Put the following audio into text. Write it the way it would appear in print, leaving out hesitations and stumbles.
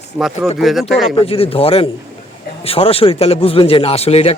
মাত্র 2000 টাকা। আপনি যদি ধরেন সরাসরি তাহলে বুঝবেন যে না আসলে এটা।